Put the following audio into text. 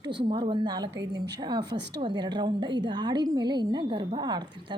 ಸುಮಾರು ಒಂದು 4-5 ನಿಮಿಷ ಫಸ್ಟ್ ಒಂದೆರಡು ರೌಂಡ್ ಇದು ಆಡಿದ ಮೇಲೆ ಇನ್ನು ಗರ್ಭ ಆಡ್ತಿರ್ತಾರೆ.